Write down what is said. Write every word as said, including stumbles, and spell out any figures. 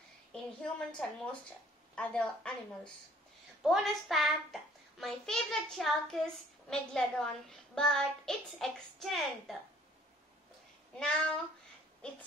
in humans and most other animals. Bonus fact, my favorite shark is Megalodon, but it's extinct. Now it's